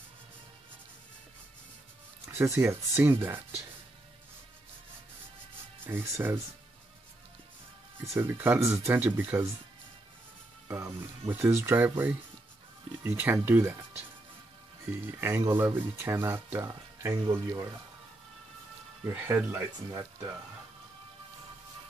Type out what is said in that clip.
He says he had seen that, and he says it caught his attention because with his driveway, you can't do that. The angle of it, you cannot angle your headlights in that.